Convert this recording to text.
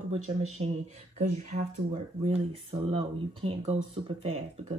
With your machine, because you have to work really slow. You can't go super fast because